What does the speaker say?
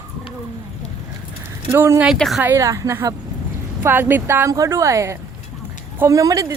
รุนไงจะใครล่ะนะครับ ฝากติดตามเขาด้วย ผมยังไม่ได้ติด